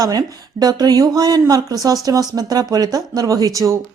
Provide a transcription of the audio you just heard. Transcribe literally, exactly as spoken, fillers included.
Doctor Yuhanon Mar Chrysostomos മെത്രാപ്പൊലിത്ത നിർവഹിച്ചു.